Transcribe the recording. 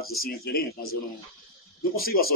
Assim, entre linhas, mas eu não consigo associar.